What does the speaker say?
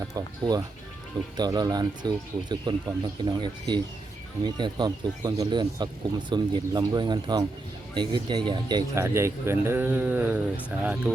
ครอบครัวลูกเต้าเหล่าหลานสู่ผู้สู่คนพร้อมทั้งพี่น้อง FC ให้มีแต่ความสุขความเจริญปักกลุ่มสมเย็นร่ำรวยเงินทองให้อึดใจอยากใจขาดใจเขินเด้อสาธุ